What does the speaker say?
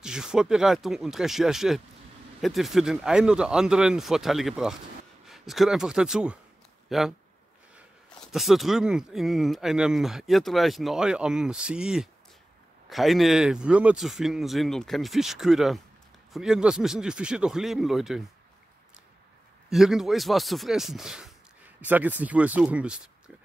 Vorbereitung und Recherche hätte für den einen oder anderen Vorteile gebracht. Das gehört einfach dazu. Ja? Dass da drüben in einem Erdreich nahe am See keine Würmer zu finden sind und keine Fischköder. Von irgendwas müssen die Fische doch leben, Leute. Irgendwo ist was zu fressen. Ich sage jetzt nicht, wo ihr suchen müsst.